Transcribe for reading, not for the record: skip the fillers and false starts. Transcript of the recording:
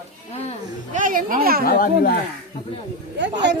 ஏன் எங்கயா?